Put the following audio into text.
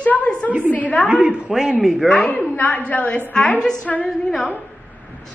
Jealous, don't say that. You be playing me, girl. I am not jealous. I'm just trying to, you know.